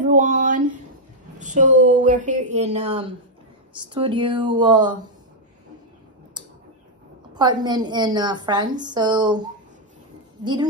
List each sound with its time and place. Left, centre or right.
0.0 s a woman's voice: right
7.3 s a woman's voice: centre